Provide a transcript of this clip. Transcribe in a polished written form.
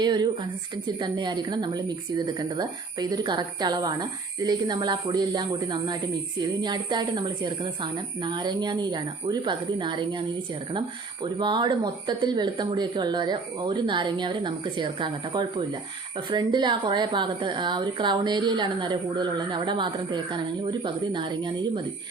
ഒരു കൺസിസ്റ്റൻസി തന്നെയായിരിക്കണം നമ്മൾ മിക്സ് ചെയ്തെടുക്കേണ്ടത്. അപ്പോൾ ഇതൊരു കറക്റ്റ് അളവാണ്. ഇതിലേക്ക് നമ്മൾ ആ പൊടിയെല്ലാം കൂട്ടി നന്നായിട്ട് മിക്സ് ചെയ്ത് ഇനി അടുത്തായിട്ട് നമ്മൾ ചേർക്കുന്ന സാധനം നാരങ്ങാനീരാണ്. ഒരു പകുതി നാരങ്ങാനീര് ചേർക്കണം. ഒരുപാട് മൊത്തത്തിൽ വെളുത്ത മുടിയൊക്കെ ഉള്ളവർ ഒരു നാരങ്ങ വരെ നമുക്ക് ചേർക്കാം കേട്ടോ, കുഴപ്പമില്ല. അപ്പോൾ ഫ്രണ്ടിൽ ആ കുറേ ഭാഗത്ത് ആ ഒരു ക്രൗൺ ഏരിയയിലാണ് നര കൂടുതലുള്ളത്, അവിടെ മാത്രം തേക്കാനാണെങ്കിൽ ഒരു പകുതി നാരങ്ങാനീര് മതി.